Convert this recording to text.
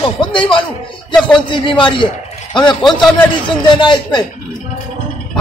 तो खुद नहीं मालूम ये कौन सी बीमारी है, हमें कौन सा मेडिसिन देना है इसमें।